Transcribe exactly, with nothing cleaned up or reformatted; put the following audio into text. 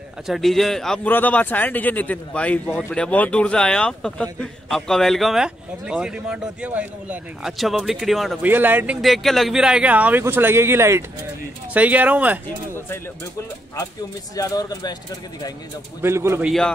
अच्छा डीजे, आप मुरादाबाद से आए हैं डीजे नितिन भाई, बहुत बढ़िया, बहुत दूर से आए आप, आपका welcome है। पब्लिक की डिमांड होती है भाई को बुलाने की। अच्छा पब्लिक की डिमांड भैया, लाइटनिंग देख के लग भी रहा है कि हाँ भी कुछ लगेगी लाइट, सही कह रहा हूँ मैं? बिल्कुल सही, बिल्कुल आपकी उम्मीद से ज्यादा और कल बेस्ट करके दिखाएंगे जब। बिल्कुल भैया।